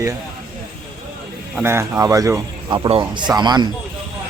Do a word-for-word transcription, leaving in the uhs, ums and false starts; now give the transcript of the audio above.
અને આ બાજુ આપણો સામાન.